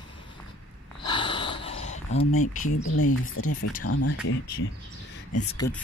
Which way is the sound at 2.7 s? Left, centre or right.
Left.